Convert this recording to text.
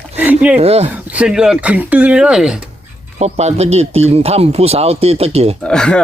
นี่ เออ สะเดือดขึ้นตื่นเลย เพราะปานตะกี้ตีนถ้ำผู้สาวตีตะกี้